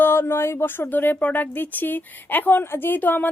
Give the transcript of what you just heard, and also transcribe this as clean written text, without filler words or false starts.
9 বছর ধরে প্রোডাক্ট দিচ্ছি। এখন যেহেতু আমাদের